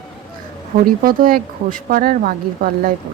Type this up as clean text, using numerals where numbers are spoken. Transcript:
হরিপদ এক ঘোষপাড়ার মাগির পাল্লায় পড়ে।